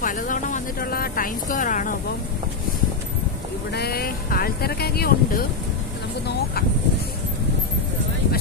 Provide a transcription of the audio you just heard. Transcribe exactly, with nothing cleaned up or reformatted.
പലതവണ വന്നിട്ടുള്ള time square ആണ്. അപ്പം ഇവിടെ ആൾത്തിരക്കൊക്കെ ഉണ്ട്, നമുക്ക് നോക്കാം.